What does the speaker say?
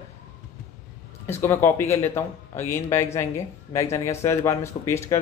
इसको मैं कॉपी कर लेता हूँ। अगेन बैक जाएंगे, बैक जाने के बाद सर्च बार में इसको पेस्ट कर।